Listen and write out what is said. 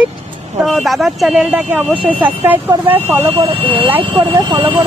তো দাদার চ্যানেলটাকে অবশ্যই সাবস্ক্রাইব করবে, ফলো করবে, লাইক করবে, ফলো করবে।